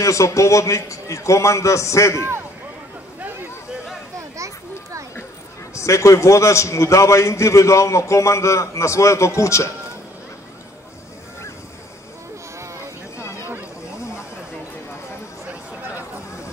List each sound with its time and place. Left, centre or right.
0.0 s a man's voice: left
5.8 s a man's voice: left